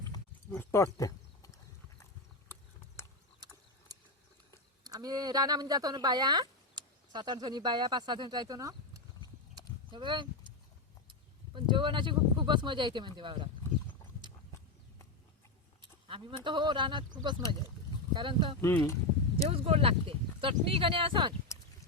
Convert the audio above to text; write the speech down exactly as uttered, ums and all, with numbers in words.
मस्त वाटते. आम्ही रानामध्ये जातो ना बाया, सात आठ जणी बाया, पाच सहा जण राहतो ना सगळे. पण जेवणाची खूप खूपच मजा येते म्हणते वावरात. आम्ही म्हणतो हो, रानात खूपच मजा येते, कारण तर हम्म. जेवच गोड लागते, चटणी कणी असन.